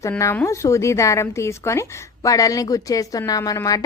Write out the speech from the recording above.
సూది దారం తీసుకొని వడల్ని గుచ్చేస్తున్నాం అనమాట.